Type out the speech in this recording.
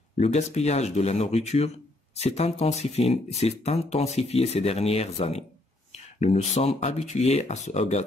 Le gaspillage de la nourriture s'est intensifié ces dernières années. Nous nous sommes habitués au